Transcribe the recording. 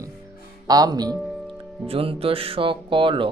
আমি যন্তস্য কল।